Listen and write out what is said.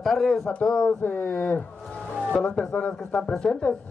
Tardes a todos, todas las personas que están presentes.